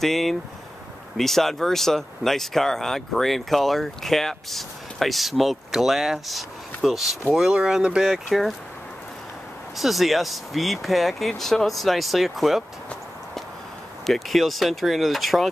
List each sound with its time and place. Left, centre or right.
0.0 s speech: centre
7.5 s speech: centre
9.8 s speech: centre
14.0 s speech: centre